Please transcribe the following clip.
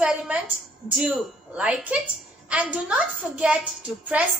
Experiment, do like it and do not forget to press